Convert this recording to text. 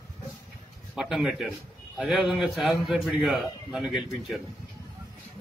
పట్టం కట్టారు. అదేవిధంగా శాసనసభ్యుడిగా నన్ను గెలిపించారు.